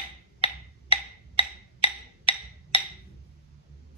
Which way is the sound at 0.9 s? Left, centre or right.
Centre.